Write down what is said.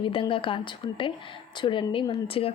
ఈ విధంగా కాల్చుకుంటే చూడండి మంచిగా.